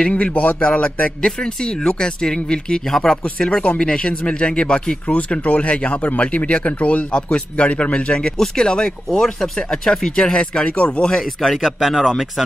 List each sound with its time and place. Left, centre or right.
0.0 s a man's voice: left
0.6 s speech: left
1.2 s speech: centre
11.4 s speech: centre